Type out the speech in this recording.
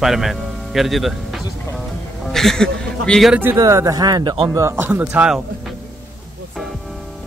Spider-Man. You gotta do the. You gotta do the hand on the tile. What's that?